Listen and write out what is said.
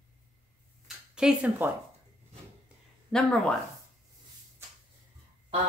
Case in point, number one.